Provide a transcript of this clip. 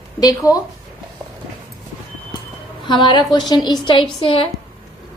देखो हमारा क्वेश्चन इस टाइप से है।